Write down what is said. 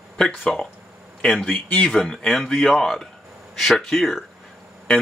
Pickthall, and the Even and the Odd. Shakir, and